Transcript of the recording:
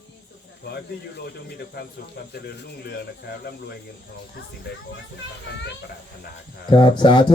ขอให้พี่ยูโรจงมีแต่ความสุขความเจริญรุ่งเรืองนะครับร่ำรวยเงินทองคิดสิ่งใดขอให้สมความตั้งใจปรารถนาครับ ครับสาธุ